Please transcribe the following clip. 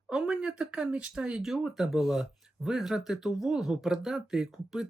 А у мене така мечта ідіота була: виграти ту Волгу, продати і купити.